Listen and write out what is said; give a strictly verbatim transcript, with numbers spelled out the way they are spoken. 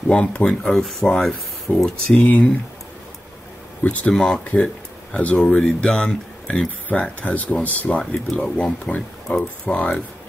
one point oh five fourteen, which the market has already done, and in fact has gone slightly below one point oh five.